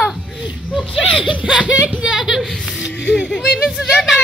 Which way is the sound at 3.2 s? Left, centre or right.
Left.